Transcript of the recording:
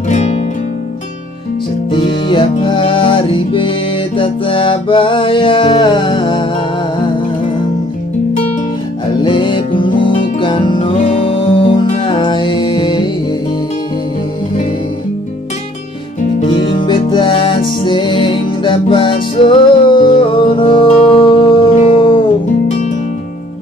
Setiap hari beta tabayang ale pung muka nona e, biking beta seng dapa sono.